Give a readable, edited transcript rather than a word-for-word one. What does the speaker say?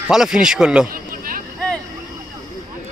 ভালো ফিনিশ করলো।